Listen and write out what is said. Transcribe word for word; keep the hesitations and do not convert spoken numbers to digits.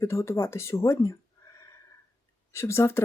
Підготувати сьогодні, щоб завтра.